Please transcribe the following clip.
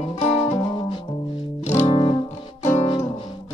(no speech)